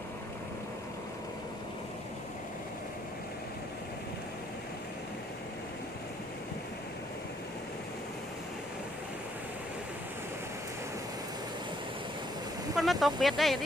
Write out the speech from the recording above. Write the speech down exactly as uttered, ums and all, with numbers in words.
คนมาตกเบ็ดได้.